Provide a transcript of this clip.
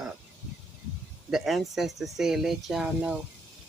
The ancestors said let y'all know.